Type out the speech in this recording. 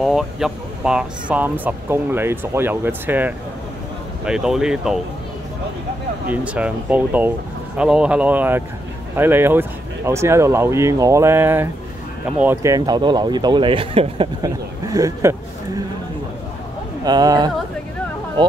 130公里左右嘅車嚟到呢度現場報導。Hello，Hello，睇你好頭先喺度留意我咧，咁我個鏡頭都留意到你。我。